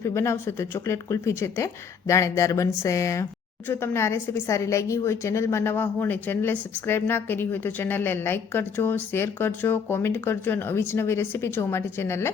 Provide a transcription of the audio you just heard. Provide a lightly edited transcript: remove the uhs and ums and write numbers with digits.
બનાવશો તો ચોકલેટ કુલ્ફી છે તે દાણેદાર બનશે. જો તમને આ રેસીપી સારી લાગી હોય, ચેનલમાં નવા હો અને ચેનલને સબસ્ક્રાઈબ ના કરી હોય તો ચેનલને લાઇક કરજો, શેર કરજો, કોમેન્ટ કરજો અને આવી જ નવી રેસીપી જોવા માટે ચેનલને